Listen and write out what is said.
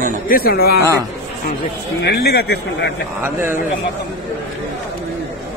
తీసుకుంటా, మెల్లిగా తీసుకుంటా అట్లే. అదే అదే. మొత్తం.